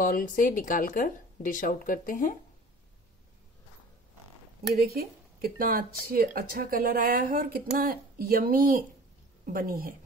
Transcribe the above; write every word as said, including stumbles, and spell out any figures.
Bowl से निकालकर dish out करते हैं। ये देखिए कितना अच्छे अच्छा कलर आया है और कितना यम्मी बनी है।